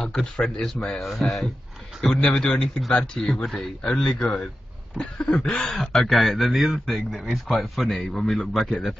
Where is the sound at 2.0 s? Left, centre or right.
Left.